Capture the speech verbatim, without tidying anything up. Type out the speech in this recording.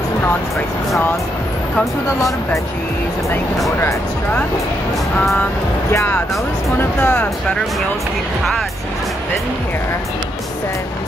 Non-spicy sauce. Comes with a lot of veggies, and then you can order extra. Um, yeah, that was one of the better meals we've had since we've been here. Since